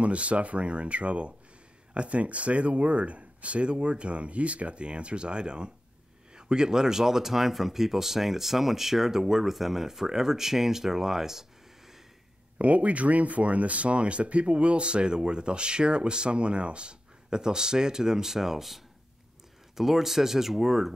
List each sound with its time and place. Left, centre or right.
0.0 s speech: right; by 11.4 s centre
12.5 s speech: right
17.3 s speech: right; by 18.8 s centre
19.8 s speech: centre